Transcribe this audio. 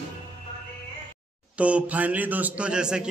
तो फाइनली दोस्तों जैसे कि